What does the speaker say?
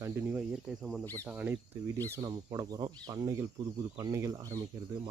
கண்டினியூவாக இயற்கை சம்மந்தப்பட்ட அனைத்து வீடியோஸும் நம்ம போட போகிறோம். பண்ணைகள், புது புது பண்ணைகள் ஆரம்பிக்கிறது.